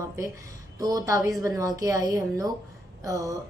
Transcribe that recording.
पे, तो तावीज़ बनवा के आई हम लोग।